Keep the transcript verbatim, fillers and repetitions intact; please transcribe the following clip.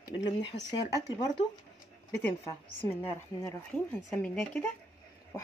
اللي بنحفظ فيها الأكل برضو بتنفع. بسم الله الرحمن الرحيم. هنسمي الله كده.